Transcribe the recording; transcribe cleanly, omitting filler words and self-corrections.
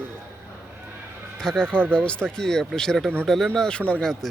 থাকা খাওয়ার ব্যবস্থা কি আপনি শেরাটন হোটেলে না সোনারগাঁতে?